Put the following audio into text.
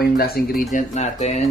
Yung last ingredient natin.